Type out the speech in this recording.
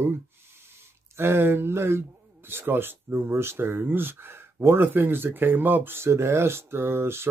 And they discussed numerous things. One of the things that came up, Sid asked